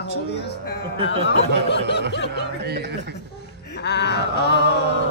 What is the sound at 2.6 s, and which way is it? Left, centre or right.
Speech, right.